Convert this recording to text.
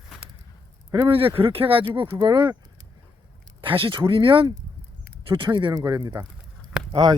그러면 이제 그렇게 해가지고 그거를 다시 졸이면 조청이 되는 거랍니다. 아,